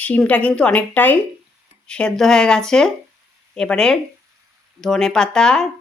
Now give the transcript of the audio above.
শিমটা কিন্তু অনেকটাই সেদ্ধ হয়ে গেছে। এবারে ধনে পাতা,